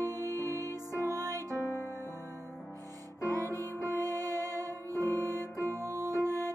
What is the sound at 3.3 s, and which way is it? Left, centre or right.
Music, right.